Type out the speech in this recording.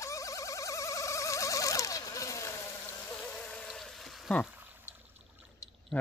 Huh.